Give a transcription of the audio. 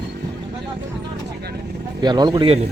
पेलवान कुठे गेले?